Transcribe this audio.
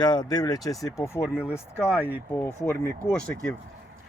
Я, дивлячись і по формі листка, і по формі кошиків.